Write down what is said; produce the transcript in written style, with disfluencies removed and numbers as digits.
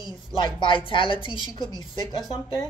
Like vitality. She could be sick or something.